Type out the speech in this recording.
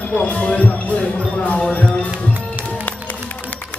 ปรบมือกับเพื่อนของเรานะครับ